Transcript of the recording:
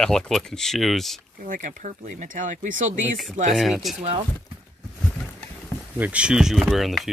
Looking shoes. They're like a purpley metallic. We sold these last week as well. Like shoes you would wear in the future.